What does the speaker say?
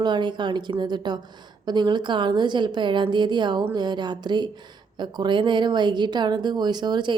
ആണ് ഈ കാണിക്കുന്നത് കേട്ടോ. അപ്പോൾ നിങ്ങൾ കാണുന്നത് ചിലപ്പോൾ 7-ാം തീയതി ആവും. ഞാൻ രാത്രി കുറേ നേരം വൈകിട്ടാണിത് വോയിസ് ഓവർ.